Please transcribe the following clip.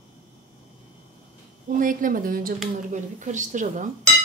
Unu eklemeden önce bunları böyle bir karıştıralım.